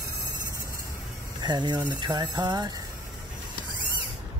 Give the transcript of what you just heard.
Patting on the tripod.